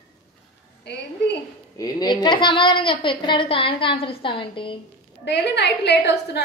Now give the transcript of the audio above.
ఏంది? ఇక్కడ సమాధానం చెప్పు, ఎక్కడ అడిగితే ఆయనకు ఆన్సర్ ఇస్తావేంటి? Daily night late వస్తున్నా.